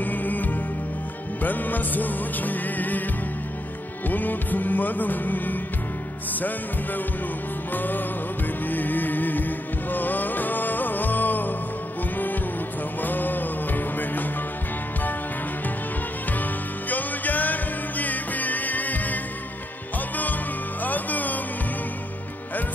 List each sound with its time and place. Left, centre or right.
0.0 s music: left
4.1 s music: left
7.7 s music: left
13.0 s music: left
16.9 s music: left
20.8 s music: left